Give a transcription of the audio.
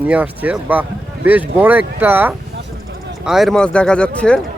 নিয়ে আসছে। বাহ, বেশ বড় একটা আয়ের মাছ দেখা যাচ্ছে।